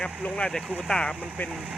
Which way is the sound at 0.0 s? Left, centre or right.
Centre.